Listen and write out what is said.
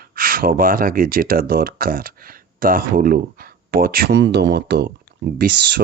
সবার আগে যেটা দরকার তা হলো পছন্দ মতো বিশ্ব।